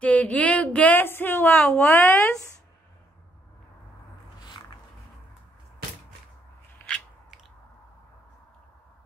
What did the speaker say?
Did you guess who I was?